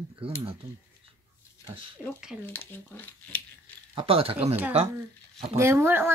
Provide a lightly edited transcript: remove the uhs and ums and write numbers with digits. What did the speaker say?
그건 놔둬. 다시. 이렇게 하는 건가? 아빠가 잠깐만 해볼까? 아빠가 네모.